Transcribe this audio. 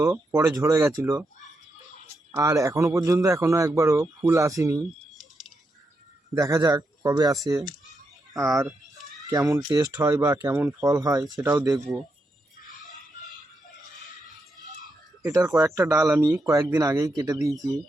পরে ঝরে গেছিলো, আর এখনও পর্যন্ত একবারও ফুল আসেনি। দেখা যাক কবে আসে আর কেমন টেস্ট হয় বা কেমন ফল হয় সেটাও দেখব। এটার কয়েকটা ডাল আমি কয়েকদিন আগেই কেটে দিয়েছি।